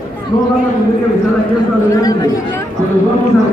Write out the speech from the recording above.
No van a tener que besar aquí hasta adelante. Se los vamos a